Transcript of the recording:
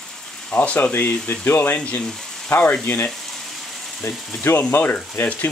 Also, the dual engine powered unit, the dual motor, it has two